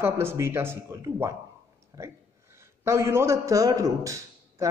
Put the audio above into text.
Plus beta is equal to 1, right? Now you know the third root.